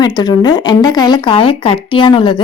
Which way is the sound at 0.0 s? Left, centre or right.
Centre.